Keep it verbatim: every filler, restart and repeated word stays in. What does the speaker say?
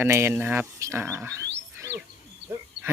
คะแนนนะครับอ่า